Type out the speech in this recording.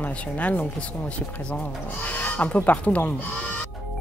Donc ils sont aussi présents un peu partout dans le monde.